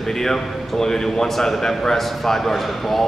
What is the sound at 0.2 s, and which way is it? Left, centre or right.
A man's voice, centre.